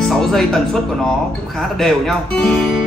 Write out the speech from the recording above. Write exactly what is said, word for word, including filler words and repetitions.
sáu giây tần suất của nó cũng khá là đều nhau.